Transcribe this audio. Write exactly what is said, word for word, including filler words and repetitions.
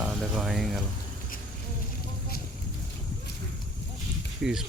দেখো হয়ে গেল। পিস।